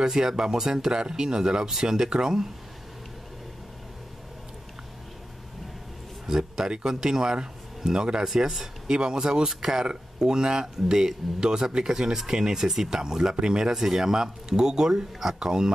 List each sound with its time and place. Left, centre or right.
0.0 s speech: centre
6.2 s speech: centre
9.8 s speech: right
11.3 s speech: right
13.7 s speech: centre